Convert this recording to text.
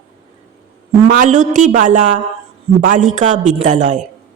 মালতীবালা বালিকা বিদ্যালয়।